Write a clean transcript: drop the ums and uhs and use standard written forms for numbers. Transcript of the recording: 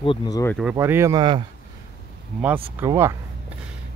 Угодно называйте. ВЭБ-арена Москва.